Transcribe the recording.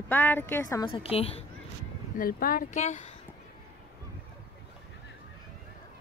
Parque, estamos aquí en el parque.